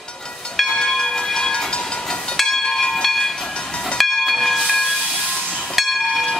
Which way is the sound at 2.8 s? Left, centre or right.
Centre.